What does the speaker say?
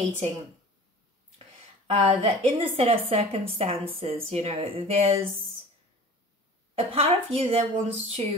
That in this set of circumstances, you know, there's a part of you that wants to